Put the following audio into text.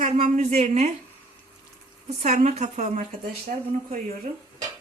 Sarmamın üzerine bu sarma kapağım arkadaşlar. Bunu koyuyorum.